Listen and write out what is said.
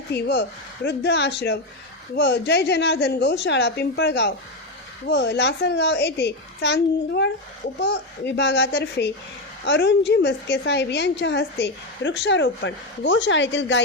व वृद्ध आश्रम व जय जनार्दन गौशाळा पिंपळगाव व लासलगाव येथे चांदवड उपविभागातर्फे अरुणजी मस्के साहेब यांच्या हस्ते वृक्षारोपण. गोशाळेतील गायी.